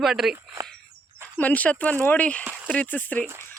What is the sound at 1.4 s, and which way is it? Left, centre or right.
A man's voice, centre.